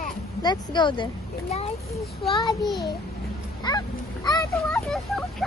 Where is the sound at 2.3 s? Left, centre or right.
Centre.